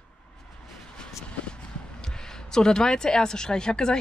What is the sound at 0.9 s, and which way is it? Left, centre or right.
Vehicle, left.